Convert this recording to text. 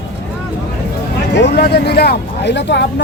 গরুলাতে নিলাম, এলা তো আপনার।